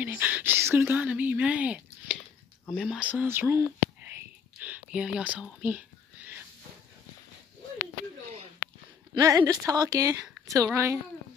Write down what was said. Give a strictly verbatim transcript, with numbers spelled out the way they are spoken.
She's gonna gonna be mad. I'm in my son's room. Hey, yeah, y'all saw me. What are you doing? Nothing, just talking to Ryan.